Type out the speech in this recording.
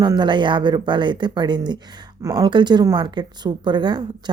150 రూపాయలు అయితే పడింది. మొలకలచెరువు మార్కెట్ సూపర్గా.